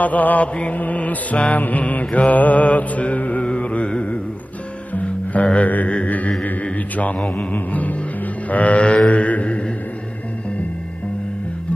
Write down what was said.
Da binsen götürür. Hey canım, hey.